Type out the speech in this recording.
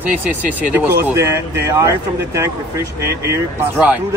Sì, that was cool. Because the air from the tank, the fresh air passes dry. Through.